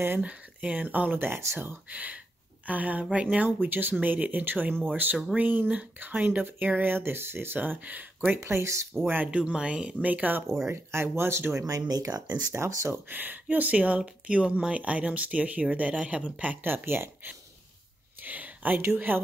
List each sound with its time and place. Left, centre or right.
0.2 s speech: right
1.9 s speech: right
3.6 s speech: right
7.5 s speech: right
8.4 s speech: right
9.0 s speech: right
9.3 s speech: right
10.7 s speech: right
13.1 s speech: right
16.6 s speech: right
18.2 s speech: right